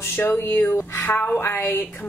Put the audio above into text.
Show you how I